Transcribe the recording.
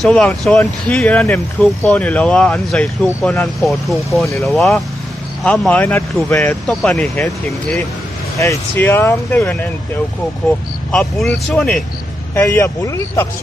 Chuvang chuan thli in a nem thluk pawh a ni lo a, an zai thluk pawh an pawh thluk pawh a ni lo a, amahin a tlu ve tawp a ni he thing hi. Hei chiang deuh hian en teuh khu khu a bul chu a ni, hei hi a bul tak chu.